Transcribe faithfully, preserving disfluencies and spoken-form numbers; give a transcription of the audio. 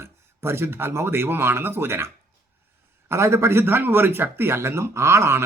പരിശുദ്ധാത്മാവ് ദൈവമാണെന്ന സൂചന. അതായത് പരിശുദ്ധാത്മാവ് വെറും ശക്തിയല്ലെന്നും ആളാണ്.